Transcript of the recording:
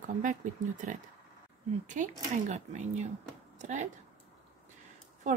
Come back with new thread. Okay, I got my new thread. For